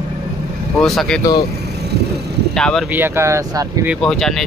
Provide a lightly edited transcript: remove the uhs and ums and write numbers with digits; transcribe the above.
हो सके तो डाबर भैया का सारथी भी पहुंचाने।